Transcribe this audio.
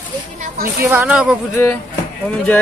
Niki Pak napa, Bude? Mau.